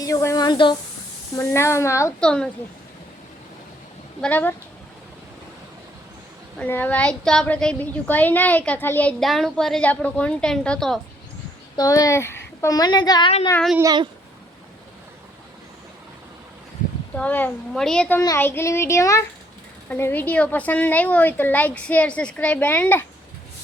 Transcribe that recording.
બીજો કોઈ વાંધો મને નાવામાં આવતો નથી, બરાબર? અને હવે આજ તો આપણે કંઈ બીજું કંઈ ના કે ખાલી આજ દાણ ઉપર જ આપણો કોન્ટેન્ટ હતો. તો હવે પણ મને તો આ ના સમજાણું. તો હવે મળીએ તમને આગલી વિડીયોમાં, અને વિડીયો પસંદ આવ્યો હોય તો like, share, subscribe and.